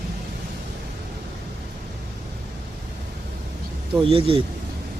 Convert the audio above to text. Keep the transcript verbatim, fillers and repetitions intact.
또 여기.